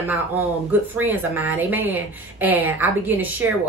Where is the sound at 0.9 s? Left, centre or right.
Centre.